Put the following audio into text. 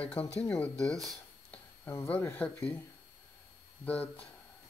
I continue with this. I'm very happy that